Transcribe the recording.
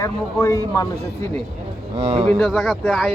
এর মুখই মানুষে চিনে, বিভিন্ন জায়গাতে।